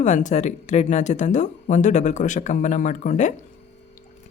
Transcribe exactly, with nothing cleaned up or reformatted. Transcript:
ಒಂದು ಸಾರಿ ಥ್ರೆಡ್ನ ಆಚೆ ತಂದು ಒಂದು ಡಬಲ್ ಕ್ರೋಶ ಕಂಬನ ಮಾಡಿಕೊಂಡೆ.